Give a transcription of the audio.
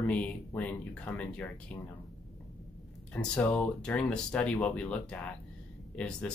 Me when you come into your kingdom. And so during the study, what we looked at is the